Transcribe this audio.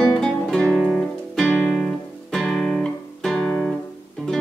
(no speech)